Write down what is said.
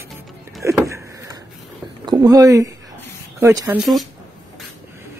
Cũng hơi chán chút.